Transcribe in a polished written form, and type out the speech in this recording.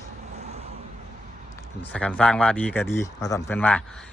สกันสร้างว่าดีก็ดีว่าสั่นเพิ่นว่า